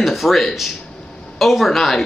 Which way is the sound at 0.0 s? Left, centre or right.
Centre.